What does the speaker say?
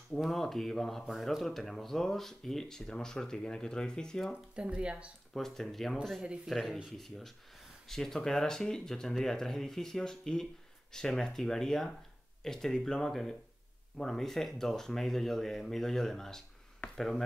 Uno, aquí vamos a poner otro, tenemos dos, y si tenemos suerte y viene aquí otro edificio, pues tendríamos tres edificios. Tres edificios. Si esto quedara así, yo tendría tres edificios y se me activaría este diploma que, bueno, me dice dos, me he ido yo de más, pero me